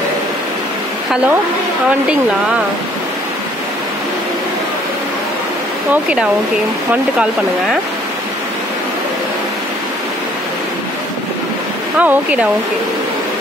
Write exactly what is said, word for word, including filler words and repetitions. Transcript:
Hello, ஆ வந்துட்டிங்களா? ஓகேடா, okay, வந்துட்டு கால் பண்ணுங்கள். ஆ ஓகேடா, ஓகே.